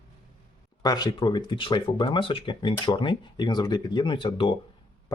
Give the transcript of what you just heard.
Перший провід від шлейфу BMS, він чорний, і він завжди під'єднується до.